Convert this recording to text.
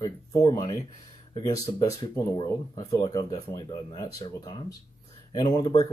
for money against the best people in the world. I feel like I've definitely done that several times. And I wanted to break a